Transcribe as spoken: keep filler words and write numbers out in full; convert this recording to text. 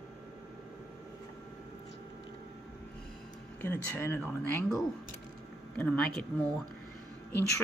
I'm going to turn it on an angle. I'm going to make it more interesting.